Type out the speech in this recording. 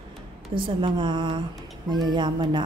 Dun sa mga mayayaman na.